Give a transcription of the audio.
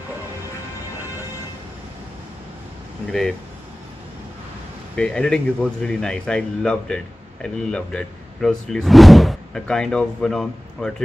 Great. The editing was really nice. I loved it. I really loved it. It was really superb. A kind of, you know, a